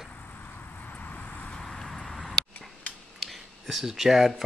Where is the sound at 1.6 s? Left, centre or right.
Centre.